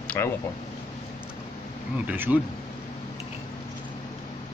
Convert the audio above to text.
Ewan ko. Tastes good.